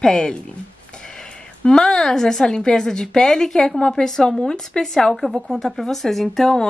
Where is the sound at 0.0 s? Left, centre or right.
Centre.